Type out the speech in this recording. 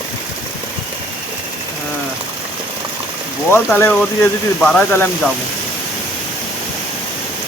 হ্যাঁ বল তাহলে, ওদিকে যদি বাড়ায় তাহলে আমি যাবো।